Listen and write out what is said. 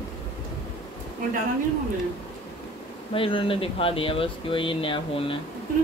भाई उन्होंने दिखा दिया बस कि वही नया फ़ोन है।